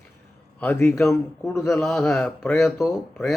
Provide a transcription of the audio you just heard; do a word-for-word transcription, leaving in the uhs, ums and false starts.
அதிகம் கூடுதலாக பிரயத்தோ பிரய.